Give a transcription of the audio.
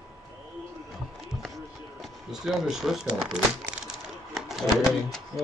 This D'Andre Swift's kind of pretty.